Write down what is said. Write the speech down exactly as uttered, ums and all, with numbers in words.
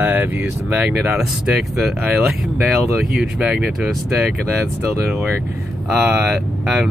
I've used a magnet on a stick that I like nailed a huge magnet to a stick, and that still didn't work. Uh, I'm